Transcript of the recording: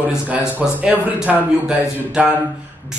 Guys, because every time you guys you done.